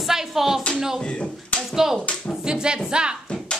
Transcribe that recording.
Cipher off, you know. Yeah. Let's go. Zip, zap, zop.